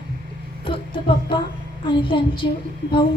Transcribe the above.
फक्त पप्पा आणि त्यांचे भाऊ.